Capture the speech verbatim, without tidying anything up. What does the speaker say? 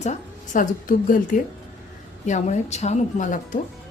साजूक तूप घालते, यामुळे छान उपमा लागतो.